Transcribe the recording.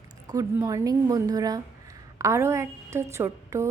Good morning বন্ধুরা, আরও একটা ছোট্ট।